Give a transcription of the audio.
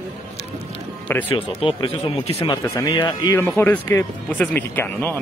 Precioso, todo precioso, muchísima artesanía y lo mejor es que pues es mexicano, ¿no?